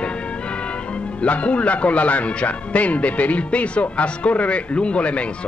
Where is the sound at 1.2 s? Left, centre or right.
Left.